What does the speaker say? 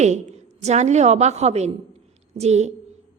জানলে অবাক হবেন যে।